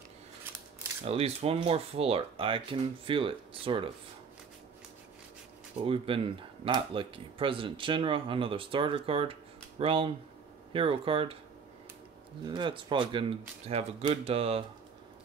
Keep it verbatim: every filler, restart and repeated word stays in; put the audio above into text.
At least one more full art. I can feel it, sort of. But we've been not lucky. President Shinra, another starter card. Realm, hero card. That's probably gonna have a good uh,